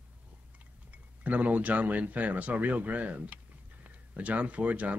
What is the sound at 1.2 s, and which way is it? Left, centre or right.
Speech, right.